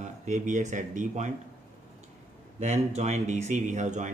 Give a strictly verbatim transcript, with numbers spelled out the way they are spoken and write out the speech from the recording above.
A B X at D point. Then join D C, we have joined.